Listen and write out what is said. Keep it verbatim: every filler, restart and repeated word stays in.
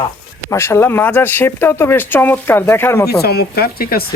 মাশাআল্লাহ, মাজার শেপটাও তো বেশ চমৎকার দেখার মতো। চমৎকার, ঠিক আছে।